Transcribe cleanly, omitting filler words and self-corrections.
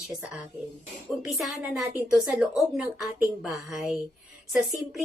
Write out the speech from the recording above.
Siya sa akin. Umpisahan na natin to sa loob ng ating bahay. Sa simpleng